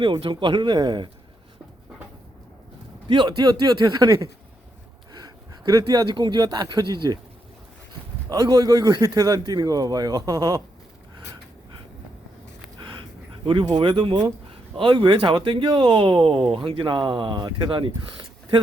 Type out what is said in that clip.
엄청 빠르네. 뛰어, 뛰어, 뛰어, 태산이. 그래, 뛰어야지 꽁지가 딱 펴지지. 아이고, 아이고, 아이고, 태산 뛰는 거 봐봐요. 우리 보배도 뭐, 아이고, 왜 잡아당겨, 항진아, 태산이.